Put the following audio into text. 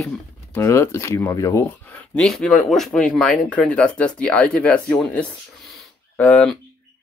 Ich gehe mal wieder hoch. Nicht, wie man ursprünglich meinen könnte, dass das die alte Version ist.